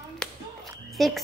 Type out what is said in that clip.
6.